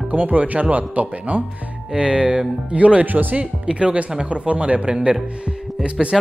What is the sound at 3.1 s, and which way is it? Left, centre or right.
Speech, right.